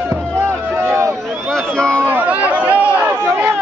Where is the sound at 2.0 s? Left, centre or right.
Right.